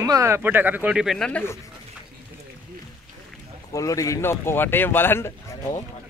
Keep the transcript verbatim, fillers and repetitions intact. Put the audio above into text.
පොඩ්ඩක් අපි කොල්ලෝ ටික පෙන්නන්න. කොල්ලෝ ටික ඉන්න ඔක්කොම වටේ බලන්න. ඔව්.